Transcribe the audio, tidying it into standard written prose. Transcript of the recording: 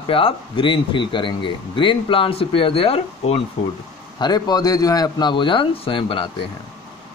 पे आप green fill करेंगे। Green plants prepare their own food. हरे पौधे जो हैं अपना भोजन स्वयं बनाते हैं।